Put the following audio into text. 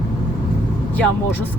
Я можу.